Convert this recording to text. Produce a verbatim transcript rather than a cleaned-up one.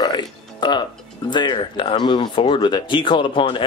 Right up there. I'm moving forward with it. He called upon